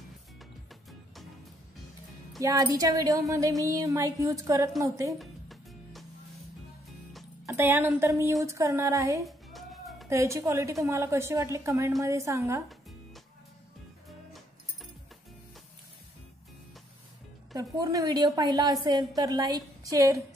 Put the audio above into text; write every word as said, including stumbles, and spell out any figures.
या आधीच्या व्हिडिओमध्ये मी माईक यूज करत नव्हते, आता यानंतर मी यूज करणार आहे. तर याची क्वालिटी तुम्हाला कशी वाटली कमेंटमध्ये सांगा. तर पूर्ण व्हिडिओ पाहिला असेल तर लाईक, शेअर.